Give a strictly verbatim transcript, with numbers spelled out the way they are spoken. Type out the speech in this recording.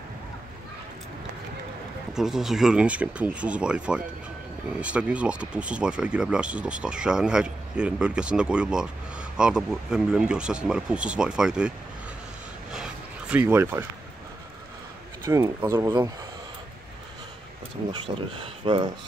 Burada da gördüyünüz kimi pulsuz Wi-Fi-dir. İstədiyiniz vaxtda pulsuz Wi-Fi-yə girə bilərsiniz dostlar. Şəhərin hər yerin bölgəsində qoyublar. Harda bu emblem görsəz, deməli pulsuz Wi-Fi-dir. Free Wi-Fi. Bütün Azərbaycan vətəndaşları və